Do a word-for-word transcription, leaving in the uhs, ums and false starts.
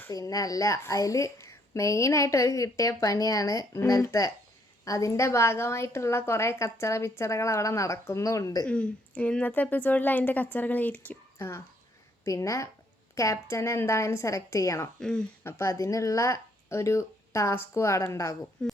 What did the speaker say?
പിന്നെ അല്ല, അതില് മെയിനായിട്ട് ഒരു കിട്ടിയ പണിയാണ് ഇന്നലത്തെ. അതിന്റെ ഭാഗമായിട്ടുള്ള കുറെ കച്ചറ പിച്ചറകൾ അവിടെ നടക്കുന്നുണ്ട്. ഉം. ഇന്നത്തെ എപ്പിസോഡിൽ അതിന്റെ കച്ചറകളായിരിക്കും. ആ, പിന്നെ ക്യാപ്റ്റനെ എന്തായാലും സെലക്ട് ചെയ്യണം. ഉം. അപ്പൊ അതിനുള്ള ഒരു ടാസ്കും അവിടെ ഉണ്ടാകും.